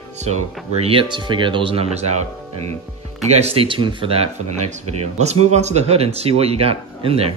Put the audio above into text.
So we're yet to figure those numbers out, and you guys stay tuned for that for the next video. Let's move on to the hood and see what you got in there.